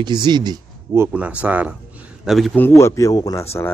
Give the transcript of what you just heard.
Vikizidi huwa kuna hasara, na vikipungua pia huwa kuna hasara.